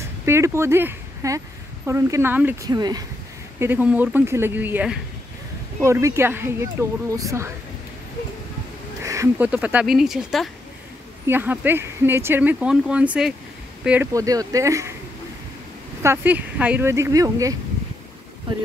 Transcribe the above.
पेड़ पौधे हैं और उनके नाम लिखे हुए हैं। ये देखो मोर पंखी लगी हुई है। और भी क्या है ये टोरलोसा, हमको तो पता भी नहीं चलता यहाँ पे नेचर में कौन कौन से पेड़ पौधे होते हैं। काफ़ी आयुर्वेदिक भी होंगे। और